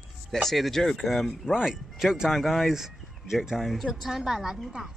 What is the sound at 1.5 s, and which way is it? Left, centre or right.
Speech, centre.